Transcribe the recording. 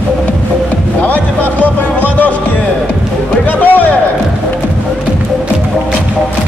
Давайте похлопаем в ладошки. Вы готовы?